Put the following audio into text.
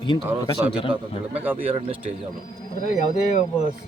ಆರೋಪ ಸಾಬೀತಾತ ಅಂತ ಹೇಳಿದ್ಮ್ಯಾಗ ಅದು ಎರಡನೇ ಸ್ಟೇಜ್ ಅದು. ಅಂದರೆ ಯಾವುದೇ ಒಬ್ಬ.